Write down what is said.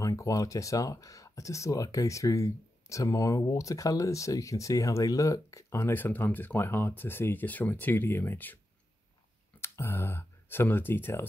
Behind KoalaChest Art. I just thought I'd go through some more watercolours so you can see how they look. I know sometimes it's quite hard to see just from a 2D image some of the details.